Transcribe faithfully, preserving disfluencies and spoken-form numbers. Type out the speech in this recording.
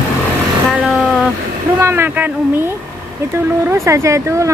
Kalau rumah makan Umi itu lurus saja itu.